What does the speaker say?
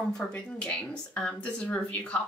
From Forbidden Games. This is a review copy.